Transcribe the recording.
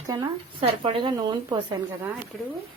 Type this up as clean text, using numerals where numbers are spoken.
ఓకేనా? సరిపడగా నూనె పోసాను కదా. ఇప్పుడు.